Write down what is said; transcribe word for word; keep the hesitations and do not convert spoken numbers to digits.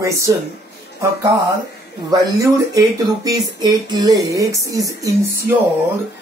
Question. A car valued at rupees eight lakhs is insured.